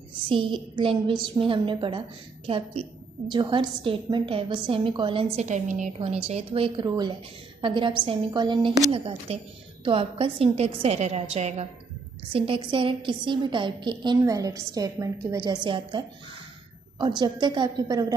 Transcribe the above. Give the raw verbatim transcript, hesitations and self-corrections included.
सी language में हमने पढ़ा कि आपकी जो हर स्टेटमेंट है वो सेमी कॉलन से टर्मिनेट होनी चाहिए, तो वो एक रूल है। अगर आप सेमी कॉलन नहीं लगाते तो आपका सिंटेक्स एरर आ जाएगा। सिंटेक्स एरर किसी भी टाइप की इनवैलिड स्टेटमेंट की वजह से आता है और जब तक आपकी प्रोग्राम।